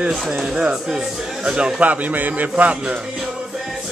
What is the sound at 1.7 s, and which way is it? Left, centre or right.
Speech, right.